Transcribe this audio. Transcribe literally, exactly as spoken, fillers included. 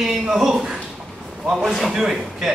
A hook. Well, what is he doing? Okay.